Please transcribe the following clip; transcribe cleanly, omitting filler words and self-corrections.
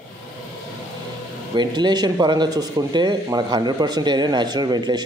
Ventilation పరంగా చూసుకుంటే మనకు 100% area natural ventilation.